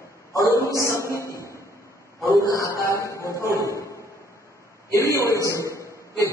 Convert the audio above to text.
અણુની સમમિતિ, અણુના આકારની ગોઠવણી એવી હોય છે કે